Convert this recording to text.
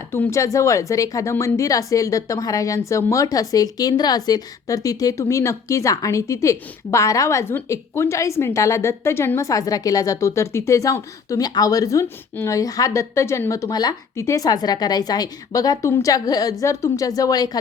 तुमच्याजवळ जर एखादं मंदिर असेल, दत्त महाराजांचं मठ असेल, केंद्र असेल तर तिथे तुम्ही नक्की जा आणि तिथे 12 वाजून 39 मिनिटाला दत्त जन्म साजरा केला जातो. तर तिथे जाऊन तुम्ही आवर्जून हा दत्त जन्म तुम्हाला तिथे साजरा करायचा आहे. बघा, जर तुमच्याजवळ एखादं